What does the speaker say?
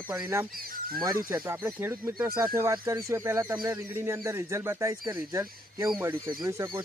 પરિણામ મળ્યું છે. તો આપણે ખેડૂત મિત્ર સાથે વાત કરીશું. એ પહેલાં તમને રીંગણીની અંદર રિઝલ્ટ બતાવીશ કે રિઝલ્ટ કેવું મળ્યું છે. જોઈ શકો.